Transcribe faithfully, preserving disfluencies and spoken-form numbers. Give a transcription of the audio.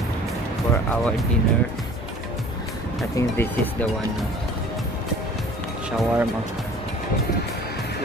For our dinner, I think this is the one, shawarma.